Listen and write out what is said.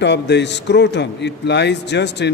Of the scrotum. It lies just in